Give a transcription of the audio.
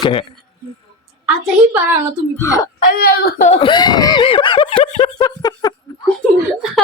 আচ্ছা, হি পারা না তুমি কি?